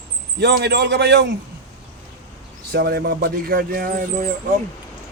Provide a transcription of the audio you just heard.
Yung, idol ka ba yung? Sama na yung mga bodyguard niya, lawyer. Oh.